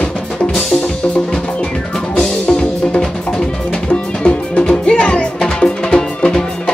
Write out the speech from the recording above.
You got it.